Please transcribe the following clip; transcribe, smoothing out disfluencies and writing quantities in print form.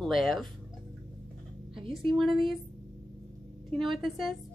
Live. Have you seen one of these? Do you know what this is?